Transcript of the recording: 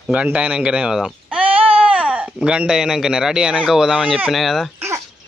గంట అయినాకనే పోదాం. గంట అయినాకనే, రెడీ అయినాక పోదామని చెప్పినా కదా.